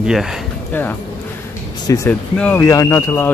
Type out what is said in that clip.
Yeah. She said, no, we are not allowed.